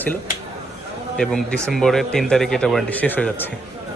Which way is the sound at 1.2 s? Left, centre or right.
Centre.